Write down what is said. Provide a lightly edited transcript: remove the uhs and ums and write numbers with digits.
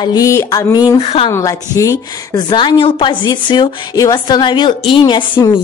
Али Амин хан Латхи занял позицию и восстановил имя семьи.